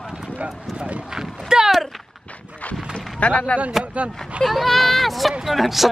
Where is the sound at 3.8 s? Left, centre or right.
Right.